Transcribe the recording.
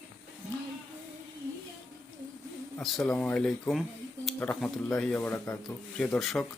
আসসালামু আলাইকুম রহমতুল্লাহি বারাকাতু। প্রিয় দর্শক,